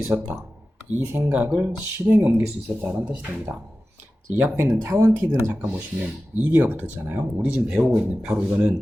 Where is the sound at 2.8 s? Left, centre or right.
Centre.